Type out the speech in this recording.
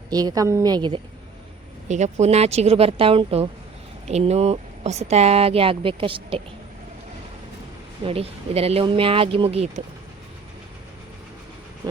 ಈಗ ಕಮ್ಮಿ ಆಗಿದೆ. ಈಗ ಪುನಃ ಚಿಗುರು ಬರ್ತಾ ಉಂಟು, ಇನ್ನು ಹೊಸತಾಗಿ ಆಗಬೇಕಷ್ಟೆ. ನೋಡಿ, ಇದರಲ್ಲಿ ಒಮ್ಮೆ ಆಗಿ ಮುಗಿಯಿತು.